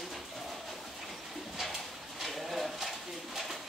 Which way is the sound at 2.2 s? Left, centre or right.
Centre.